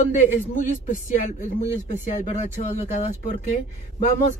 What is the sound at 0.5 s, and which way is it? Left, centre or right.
Speech, left.